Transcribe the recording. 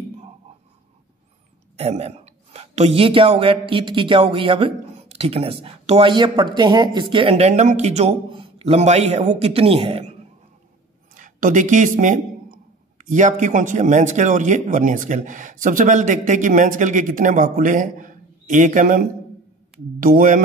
mm। तो ये क्या हो गया, टीथ की क्या हो गई अब थिकनेस। तो आइए पढ़ते हैं इसके एडेंडम की जो लंबाई है वो कितनी है। तो देखिए इसमें ये आपकी कौन सी है, मेन स्केल और ये वर्नियर स्केल। सबसे पहले देखते हैं कि मेन स्केल के कितने भाग खुले हैं, 1 mm, 2 mm।